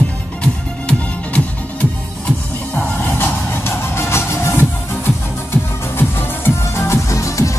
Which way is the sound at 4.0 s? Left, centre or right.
Left.